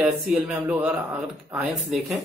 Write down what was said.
HCl में हम लोग अगर आयंस देखें।